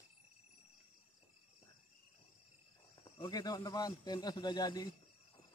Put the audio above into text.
Oke teman-teman, tenda sudah jadi.